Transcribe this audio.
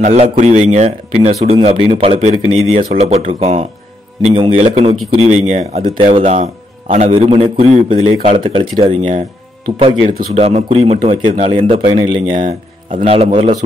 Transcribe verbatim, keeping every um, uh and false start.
நல்லா குறி வைங்க, பின்னர் சுடுங்க அப்படின்னு பல பேருக்கு நீதியாக சொல்லப்பட்டிருக்கோம். நீங்கள் உங்கள் இலக்கை நோக்கி குறி வைங்க, அது தேவைதான். ஆனால் வெறுமனே குறி வைப்பதிலே காலத்தை கழிச்சிடாதீங்க. துப்பாக்கி எடுத்து சுடாமல் குறி மட்டும் வைக்கிறதுனால எந்த பயனும் இல்லைங்க. அதனால் முதல்ல.